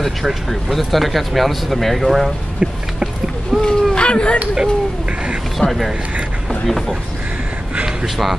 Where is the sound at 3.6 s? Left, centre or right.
Left.